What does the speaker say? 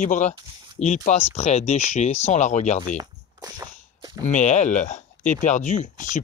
Libre, il passe près d'Échée sans la regarder. Mais elle, éperdue,